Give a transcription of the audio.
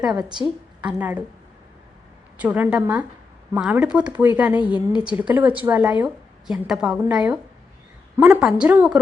వచ్చి అన్నాడు, చూడండమ్మా, మామిడిపూత పూయగానే ఎన్ని చిలుకలు వచ్చి వాలాయో, ఎంత బాగున్నాయో. మన పంజరం ఒక